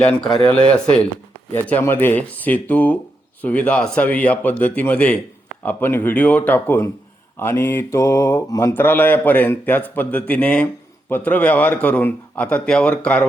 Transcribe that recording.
कल्याण कार्यालय असेल, याच्यामध्ये सेतू सुविधा असावी या पद्धतीमध्ये आपण व्हिडिओ टाकून आणि तो मंत्रालयापर्यंत त्याच पद्धतीने पत्रव्यवहार करून आता त्यावर कारवाई.